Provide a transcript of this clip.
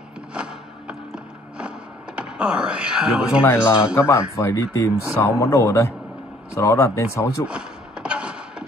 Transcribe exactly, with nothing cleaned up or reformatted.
Nhiệm vụ trong này là các bạn phải đi tìm sáu món đồ ở đây, sau đó đặt lên sáu trụ.